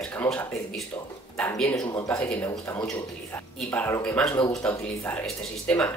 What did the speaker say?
Pescamos a pez visto. También es un montaje que me gusta mucho utilizar. Y para lo que más me gusta utilizar este sistema